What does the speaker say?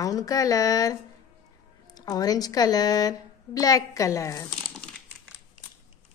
Brown color, orange color, black color.